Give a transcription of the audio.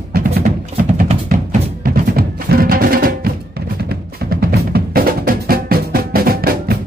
(no speech)